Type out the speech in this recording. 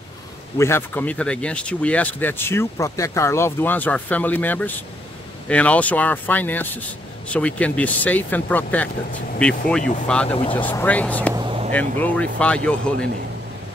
We have committed against you. We ask that you protect our loved ones, our family members, and also our finances, so we can be safe and protected before you, Father. We just praise you and glorify your holy name.